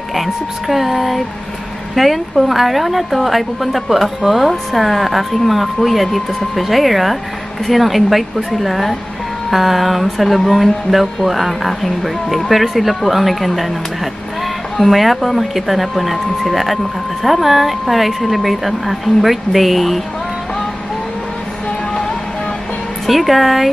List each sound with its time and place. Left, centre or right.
0.1 s a woman's voice: centre
14.8 s a woman's voice: centre
23.0 s a woman's voice: centre